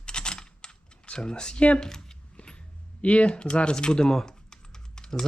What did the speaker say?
Це в нас є. І зараз будемо.